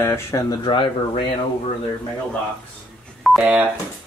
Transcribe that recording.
And the driver ran over their mailbox. Yeah.